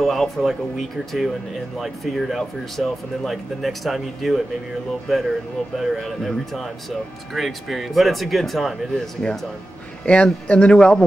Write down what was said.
Out for like a week or two and like figure it out for yourself, and then like the next time you do it, maybe you're a little better and a little better at it every time. So it's a great experience. But it's a good time. It is a good time. And the new album.